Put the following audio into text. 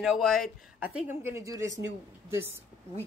You know what? I think I'm going to do this week.